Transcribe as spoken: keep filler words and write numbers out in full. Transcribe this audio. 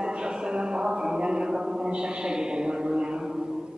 Asszonynak, a hatvani rendőrkapitányság segédelőadójának.